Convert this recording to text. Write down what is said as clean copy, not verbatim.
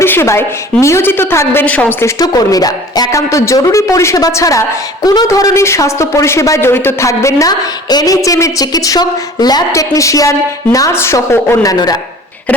পরিষেবায় নিয়োজিত থাকবেন সংশ্লিষ্ট কর্মীরা। একান্ত জরুরি পরিষেবা ছাড়া কোনো ধরনের স্বাস্থ্য পরিষেবায় জড়িত থাকবেন না এনএইচএম এর চিকিৎসক, lab technician, nurse সহ অন্যান্যরা।